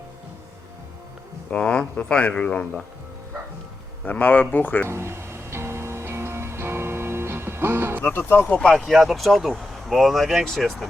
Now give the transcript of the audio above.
O, to fajnie wygląda. Małe buchy. No to co, chłopaki, ja do przodu, bo największy jestem.